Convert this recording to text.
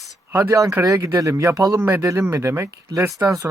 Hadi Ankara'ya gidelim. Yapalım mı edelim mi demek. Let's'ten sonra.